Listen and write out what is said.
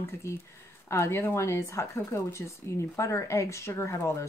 Cookie. The other one is hot cocoa, which is you need butter, eggs, sugar, have all those.